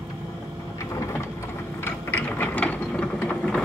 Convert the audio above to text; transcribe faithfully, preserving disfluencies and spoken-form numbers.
(no speech)